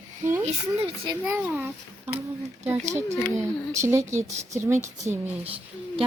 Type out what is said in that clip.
İçinde bir şeyler var. Aa, gerçek gibi. Çilek yetiştirme kitiymiş.